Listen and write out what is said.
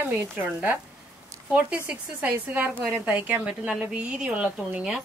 Metre ഉണ്ട്. 46 സൈസുകാർക്ക് വരെ തയ്ക്കാൻ പറ്റും. നല്ല വീതിയുള്ള തുണിങ്ങ.